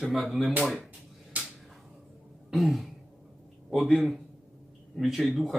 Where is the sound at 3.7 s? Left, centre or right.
Centre.